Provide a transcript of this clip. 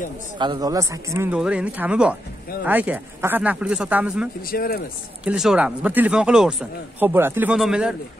Qadrdonlar, 8000 dollar endi kami bor. Aka, faqat naqd pulga sotamizmi? Kelishaveramiz. Kelishaveramiz. Bir telefon qilaversin. Xo'p bo'ladi. Telefon nomerlar.